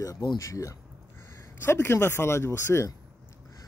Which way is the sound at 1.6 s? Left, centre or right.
Left.